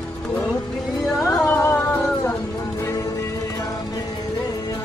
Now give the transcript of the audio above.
ओ पिया चन्न मेरे।